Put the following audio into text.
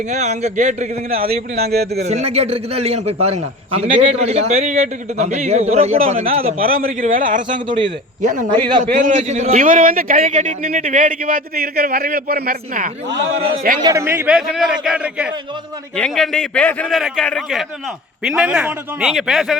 அங்க கேட் இருக்குதுங்கன்னு அதை எப்படி நாங்க ஏத்துக்கிறது? சின்ன கேட் இருக்குதா இல்லையான்னு போய் பாருங்க. அந்த கேட் சின்ன கேட் இருக்குது, பெரிய கேட் இருக்குது தம்பி. இது உரக்கூடம்னா அதை பராமரிக்கிற வேலை அரசாங்கத்துடையது. ஏன்னா புரியுதா? பேரூராட்சி நிர்வாகம். இவர் வந்து கையை கட்டிட்டு நின்னுட்டு வேடிக்கை பார்த்துட்டு இருக்கிற வரவில போற மிரட்டினா எங்கிட்ட நீங்க பேசுறதே ரெக்கார்ட் இருக்கு. எங்க நீங்க பேசுறதே ரெக்கார்ட் இருக்கு. பின்ன என்ன நீங்க பேசுறது?